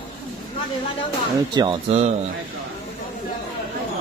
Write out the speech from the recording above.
还有饺子。